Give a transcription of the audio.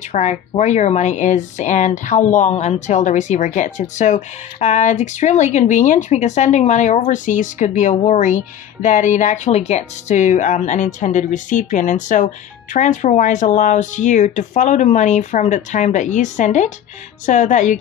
Track where your money is and how long until the receiver gets it. So it's extremely convenient because sending money overseas could be a worry that it actually gets to an intended recipient. And so TransferWise allows you to follow the money from the time that you send it so that you